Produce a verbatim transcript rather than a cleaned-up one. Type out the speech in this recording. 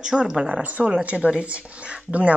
Ciorbă, la rasol, la ce doriți dumneavoastră.